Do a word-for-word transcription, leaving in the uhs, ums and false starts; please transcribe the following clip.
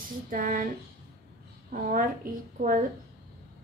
Than or equal.